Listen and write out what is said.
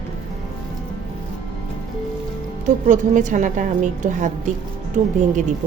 তো প্রথমে ছানাটা আমি একটু হাত দিয়ে একটু ভেঙে দিব।